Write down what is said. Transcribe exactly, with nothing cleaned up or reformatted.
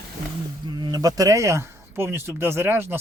М, Батарея повністю буде заряджена.